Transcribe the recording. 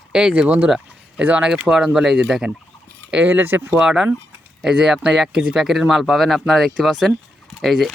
এই যে বন্ধুরা, এই যে অনেকে ফুরাডান বলে, এই যে দেখেন, এই হলো সে ফুরাডান। এই যে আপনার 1 কেজি প্যাকেটের মাল পাবেন, আপনারা দেখতে পাচ্ছেন। এই যে।